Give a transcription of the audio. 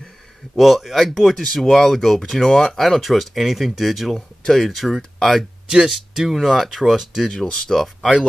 Well, I bought this a while ago, but you know what? I don't trust anything digital. Tell you the truth, I just do not trust digital stuff.